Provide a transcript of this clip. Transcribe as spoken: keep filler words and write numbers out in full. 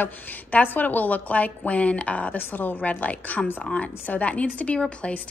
That's what it will look like when uh, this little red light comes on. So that needs to be replaced.